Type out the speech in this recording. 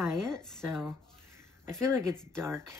It, so I feel like it's dark.